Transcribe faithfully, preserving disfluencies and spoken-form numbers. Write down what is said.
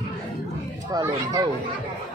Palom ho.